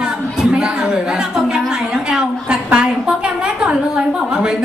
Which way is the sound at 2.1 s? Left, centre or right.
Centre.